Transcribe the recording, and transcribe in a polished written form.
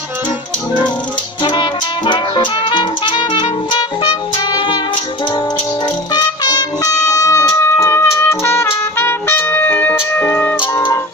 (no speech)